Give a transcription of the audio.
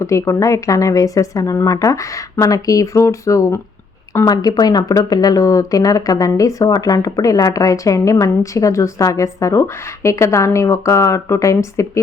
తీయకుండా ఇట్లానే వేసేసాను అనమాట. మనకి ఫ్రూట్స్ మగ్గిపోయినప్పుడు పిల్లలు తినరు కదండి, సో అట్లాంటప్పుడు ఇలా ట్రై చేయండి, మంచిగా జ్యూస్ తాగేస్తారు. ఇక దాన్ని ఒక 2 టైమ్స్ తిప్పి.